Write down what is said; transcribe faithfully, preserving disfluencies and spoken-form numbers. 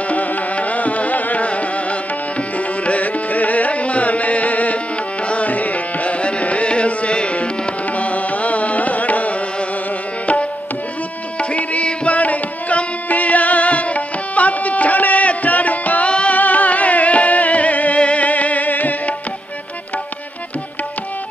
मूरख मन काहे कर से माना। रुत फिरी बन कंबिया पत छड़े चढ़ पाए।